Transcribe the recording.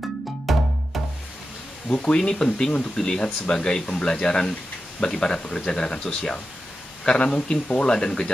Buku ini penting untuk dilihat sebagai pembelajaran bagi para pekerja gerakan sosial, karena mungkin pola dan gejala.